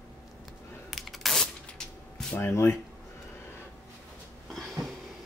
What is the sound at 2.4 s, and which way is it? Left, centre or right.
Speech, left.